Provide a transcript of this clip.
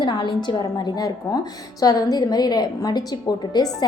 4 inch வர மாதிரி தான் இருக்கும். ஸோ அதை வந்து இது மாதிரி மடித்து போட்டுட்டு.